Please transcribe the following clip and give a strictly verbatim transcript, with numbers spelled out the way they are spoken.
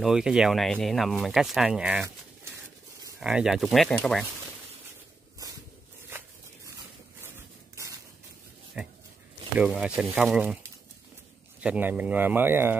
Nuôi cái dèo này thì nằm cách xa nhà à, vài chục mét nha các bạn. Đường sình không luôn. Sình này mình mới.